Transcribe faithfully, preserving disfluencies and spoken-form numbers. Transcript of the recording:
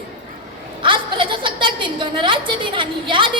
आज प्रजासत्ताक दिन, गणराज्य दिन आणि या.